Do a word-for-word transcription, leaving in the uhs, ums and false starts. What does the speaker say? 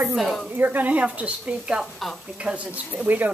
Pardon me, you're going to have to speak up Oh. because it's, we don't.